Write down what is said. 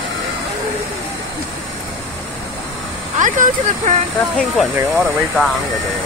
I go to the purple. 即係 penguin 仲要 all the way down 嘅啫。